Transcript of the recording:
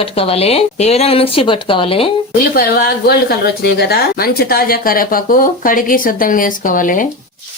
పట్టుకోవాలి. ఈ విధంగా మిక్సీ పట్టుకోవాలి. ఉల్లిపాయలు బాగా గోల్డ్ కలర్ వచ్చినాయి కదా. మంచి తాజా కరివేపాకు కడిగి శుద్ధంగా చేసుకోవాలి.